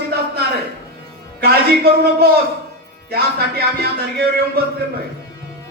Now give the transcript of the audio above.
असणार आहे, काळजी करू नकोस. त्यासाठी आम्ही या दर्गेवर येऊन बसलेलो आहे.